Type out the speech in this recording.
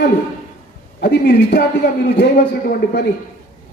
అది మీరు విద్యార్థిగా మీరు చేయవలసినటువంటి పని.